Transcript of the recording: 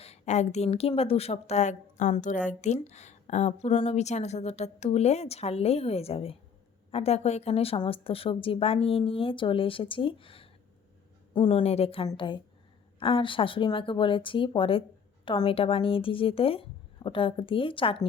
একদিন কিংবা 2 সপ্তাহ অন্তর একদিন পুরনো বিছানা চাদরটা তুলে ঝাড়লেই হয়ে যাবে। আর দেখো এখানে সমস্ত সবজি বানিয়ে নিয়ে চলে এসেছি উনুনের এখানটায়। আর শাশুড়ি মাকে বলেছি পরে টমেটো বানিয়ে দিয়ে যেতে, ওটা দিয়ে চাটনি।